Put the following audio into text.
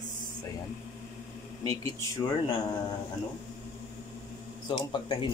Ayan. Make it sure na ano. So, ang pagtahi.